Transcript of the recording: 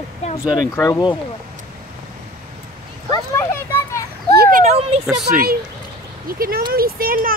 Is that incredible? You can only Let's see. You can only stand on.